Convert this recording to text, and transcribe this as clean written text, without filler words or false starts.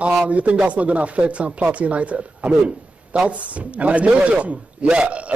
You think that's not going to affect Plateau United? I mean, that's major. Yeah.